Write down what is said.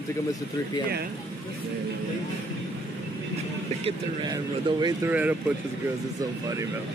To come at 3 p.m. Yeah. Look at Duran, bro. The way Duran approaches girls is so funny, bro.